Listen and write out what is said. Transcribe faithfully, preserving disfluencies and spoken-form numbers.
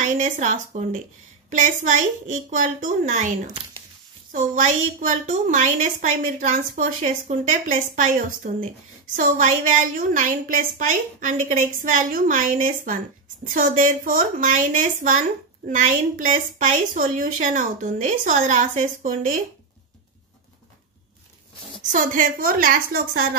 Minus రాసుకోండి. Plus y equal to nine. So y equal to minus pi మీరు transpose చేసుకుంటే plus pi వస్తుంది. So y value nine plus pi and ఇక్కడ x value minus one. So therefore minus one nine plus pi solution అవుతుంది. So అది రాసేసుకోండి. So there four లాస్ట్లో ఒకసారి.